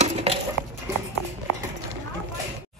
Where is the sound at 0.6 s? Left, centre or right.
Right.